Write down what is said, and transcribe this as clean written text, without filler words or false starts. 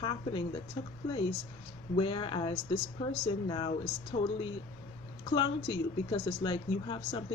Happening that took place, whereas this person now is totally clung to you, because it's like you have something.